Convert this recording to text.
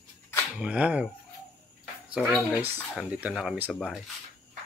Wow. So ayun guys, andito na kami sa bahay.